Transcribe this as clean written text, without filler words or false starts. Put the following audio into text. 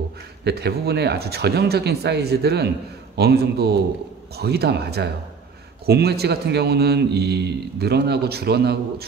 근데 대부분의 아주 전형적인 사이즈들은 어느 정도 거의 다 맞아요. 고무 엣지 같은 경우는 이 늘어나고 줄어나고.